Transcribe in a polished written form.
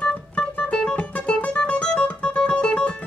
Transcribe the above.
(no speech)